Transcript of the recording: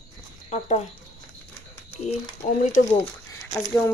আটা কি অমৃতভোগ, আজকে।